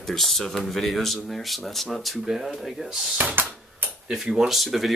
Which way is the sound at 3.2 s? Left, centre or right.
Right.